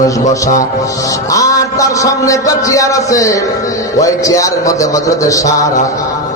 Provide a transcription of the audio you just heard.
বসা, আর তার সামনে একটা চেয়ার আছে, ওই চেয়ারের মধ্যে হযরত সারা।